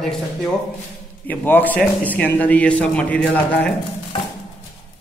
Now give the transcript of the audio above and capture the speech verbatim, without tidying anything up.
देख सकते हो ये बॉक्स है, इसके अंदर ये सब मटेरियल आता है।